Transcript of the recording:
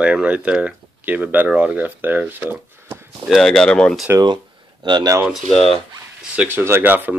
Lamb right there. Gave a better autograph there. So yeah, I got him on 2. And now onto the Sixers I got from